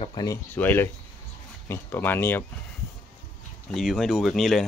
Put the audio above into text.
ครับคันนี้สวยเลย นี่ประมาณนี้ครับ รีวิวให้ดูแบบนี้เลยนะ